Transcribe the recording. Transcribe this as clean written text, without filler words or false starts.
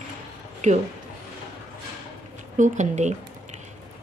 2 फंदे।